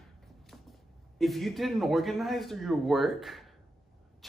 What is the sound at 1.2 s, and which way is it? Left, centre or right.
A man's voice, centre.